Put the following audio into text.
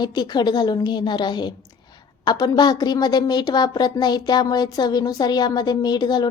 तिखट घालून घेणार आहे. आपण भाकरीमध्ये मीठ वापरत नाही, त्यामुळे चवीनुसार यामध्ये मीठ घालून.